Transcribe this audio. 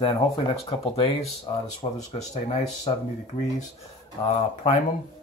Then hopefully the next couple days, this weather's going to stay nice, 70 degrees. Prime them.